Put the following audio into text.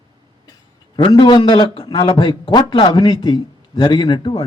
240 కోట్ల అవినీతి జరిగినట్టు వాళ్ళు.